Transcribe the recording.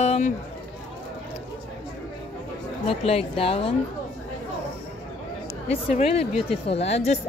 Look like that one. It's really beautiful. I just